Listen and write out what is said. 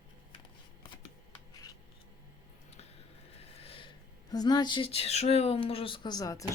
Значить, що я вам можу сказати?